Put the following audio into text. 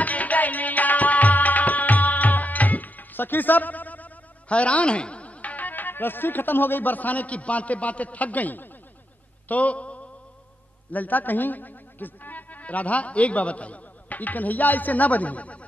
गैलिया। सखी सब हैरान हैं, रस्सी खत्म हो गई बरसाने की, बांते बांते थक गई। तो ललिता कहीं कि राधा एक बात बताई, ये कन्हैया ऐसे न बनी।